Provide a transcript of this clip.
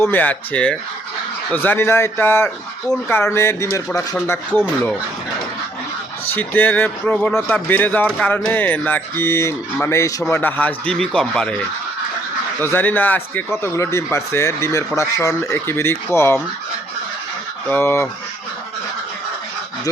কমে আছে। তো জানি না এটা কোন কারণে ডিমের প্রোডাকশনটা কমলো, শীতের প্রবণতা বেড়ে যাওয়ার কারণে নাকি মানে এই সময়টা হাঁস ডিমই কম পারে। তো জানি না আজকে কতগুলো ডিম পারছে, ডিমের প্রোডাকশন একেবারেই কম। তো।